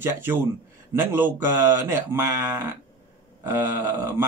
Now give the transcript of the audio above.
ជាក់ជូននឹងលោកនេះម៉ា។